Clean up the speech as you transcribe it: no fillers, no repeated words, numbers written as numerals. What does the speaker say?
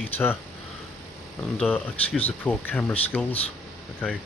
And excuse the poor camera skills. Okay.